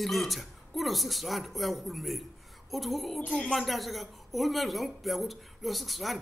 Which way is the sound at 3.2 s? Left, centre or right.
Centre.